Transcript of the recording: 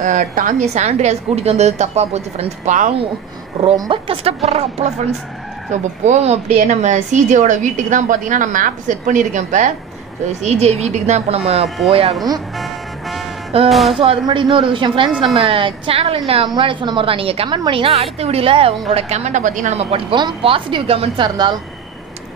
டாமியை சாண்ட்ரியாஸ் கூட்டிகிட்டு வந்தது தப்பாக போச்சு ஃப்ரெண்ட்ஸ். பாவம் ரொம்ப கஷ்டப்படுறாப்புல ஃப்ரெண்ட்ஸ். ஸோ இப்போ போவோம் அப்படியே நம்ம சிஜேவோட வீட்டுக்கு தான் பார்த்தீங்கன்னா நான் மேப் செட் பண்ணியிருக்கேன் இப்போ. ஸோ சிஜே வீட்டுக்கு தான் இப்போ நம்ம போயாகணும். ஸோ அதுக்கு முன்னாடி இன்னொரு விஷயம் ஃப்ரெண்ட்ஸ், நம்ம சேனல் என்ன முன்னாடி சொன்ன மாதிரி தான், நீங்கள் கமெண்ட் பண்ணிங்கன்னா அடுத்த வீடியோவில் உங்களோட கமெண்ட்டை பார்த்தீங்கன்னா நம்ம படிப்போம், பாசிட்டிவ் கமெண்ட்ஸாக இருந்தாலும்.